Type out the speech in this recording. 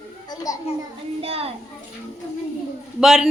અંદર.